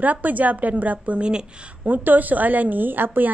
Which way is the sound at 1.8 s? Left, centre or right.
Right.